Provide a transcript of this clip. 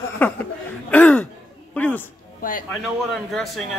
Look at this. But I know what I'm dressing